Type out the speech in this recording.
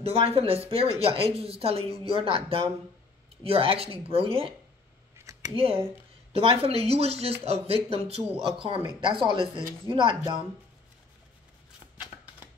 Divine Feminine Spirit, your angels is telling you you're not dumb. You're actually brilliant. Yeah. Divine Feminine, you was just a victim to a karmic. That's all this is. You're not dumb.